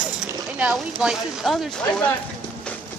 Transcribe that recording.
And now we going to the other store.